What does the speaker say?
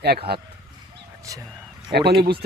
এক হাত। আচ্ছা। এখনই বুঝতে।